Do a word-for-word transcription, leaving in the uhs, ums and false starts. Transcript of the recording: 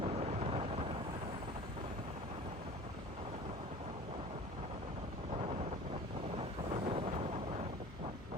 (no speech)